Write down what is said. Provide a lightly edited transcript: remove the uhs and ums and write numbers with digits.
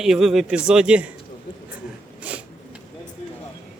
І ви в епізоді.